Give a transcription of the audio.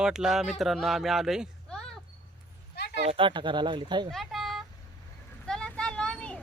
वाटला मित्रांनो, आम्ही आलोय. बघा, टाटा करायला लागली काय का? टाटा, चला, चाललो आम्ही.